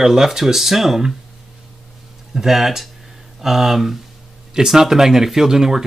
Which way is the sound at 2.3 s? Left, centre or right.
Centre.